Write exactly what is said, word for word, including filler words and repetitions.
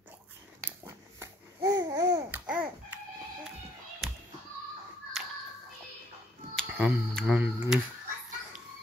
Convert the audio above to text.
Hmm, hmm, hmm.